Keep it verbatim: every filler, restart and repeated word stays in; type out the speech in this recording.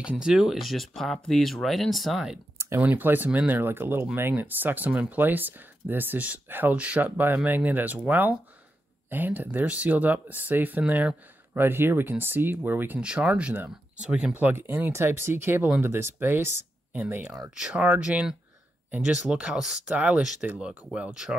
You can do is just pop these right inside. And when you place them in there, like a little magnet sucks them in place. This is held shut by a magnet as well. And they're sealed up safe in there. Right here, we can see where we can charge them. So we can plug any Type C cable into this base, and they are charging. And just look how stylish they look while charged.